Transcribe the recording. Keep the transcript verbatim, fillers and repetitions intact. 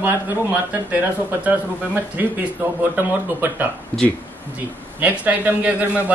बात करूँ मात्र तेरह सौ पचास रुपए में three piece top bottom और दुपट्टा। जी। जी। नेक्स्ट आइटम की अगर मैं।